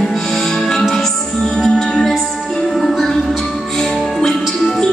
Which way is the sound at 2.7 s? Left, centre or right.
Centre.